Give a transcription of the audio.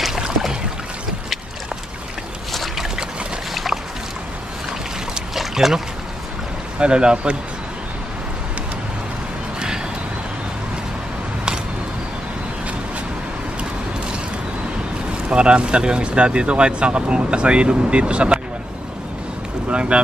Yan o. Lalapad. Napakarami talagang isda dito kahit saan ka pumunta sa ilog dito sa Taiwan. Sobrang dami.